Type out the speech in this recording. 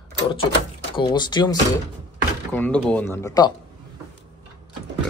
കുറച്ച് കോസ്റ്റ്യൂംസ് കൊണ്ടുപോകുന്നുണ്ട് കേട്ടോ.